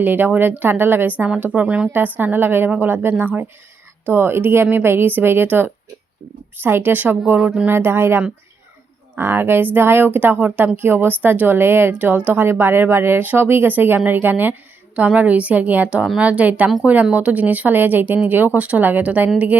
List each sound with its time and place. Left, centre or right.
0.0 s a woman's voice: right
7.3 s speech: centre
7.7 s a woman's voice: right